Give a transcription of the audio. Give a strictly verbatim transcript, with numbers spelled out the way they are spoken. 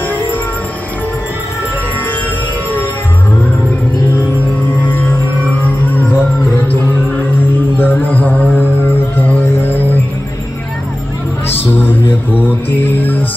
वक्रतुण्ड महाकाय सूर्यकोटि।